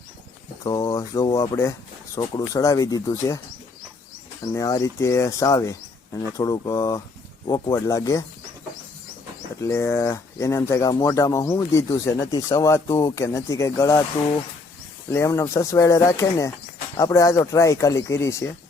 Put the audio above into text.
તો જોવો, આપણે છોકરું ચડાવી દીધું છે અને આ રીતે સાવે અને થોડુંક ઓકવર્ડ લાગે, એટલે એને એમ થાય કે આ મોઢામાં શું દીધું છે, નથી સવાતું કે નથી કંઈ ગળાતું, એટલે એમને સસવાળે રાખે ને. આપણે આ તો ટ્રાય ખાલી કરી છે.